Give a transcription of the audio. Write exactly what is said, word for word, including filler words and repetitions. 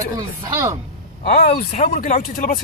يكون الزحام. آه والزحام، ولكن عاوتاني.